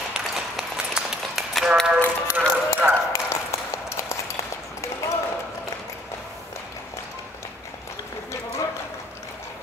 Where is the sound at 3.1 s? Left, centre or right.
Left.